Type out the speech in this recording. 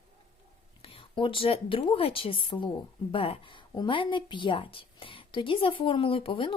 Отже, друге число b у мене 5. Тоді за формулою повинно